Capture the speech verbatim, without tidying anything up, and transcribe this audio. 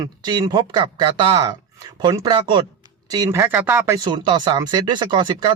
จีนพบกับกาตาร์ผลปรากฏจีนแพ้กาตาร์ไป ศูนย์ ต่อ สาม เซตด้วยสกอร์ สิบเก้า